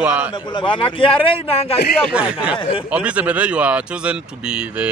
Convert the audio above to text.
Bwana KRA inaangalia bwana. Obviously, by the way, you are chosen to be the